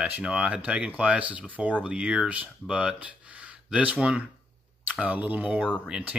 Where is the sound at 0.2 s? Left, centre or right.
Right.